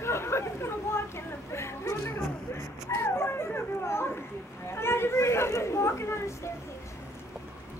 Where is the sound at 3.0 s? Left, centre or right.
Left.